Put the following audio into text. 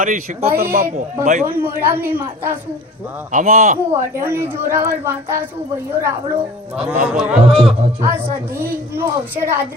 મારી શિકોતર બાપો ભાઈ. ભગવાન મોડાવની માતા છું. આમાં. હું ઓઢ્યોની જોરાવર માતા છું, ભાઈઓ રાવળો. આ સધી નો અવસર.